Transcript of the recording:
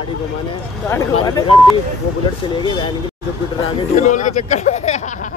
गाड़ी घुमाने। गाड़ी घुमाने। वो बुलेट चले गई वैन की जो पिट रहा है के चक्कर में।